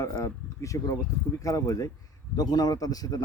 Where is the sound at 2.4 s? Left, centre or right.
Left.